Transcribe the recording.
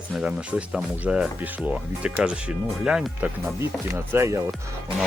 Наверно, щось там вже пішло. Вітя каже, що ну глянь так на бітки, на це, я от вона.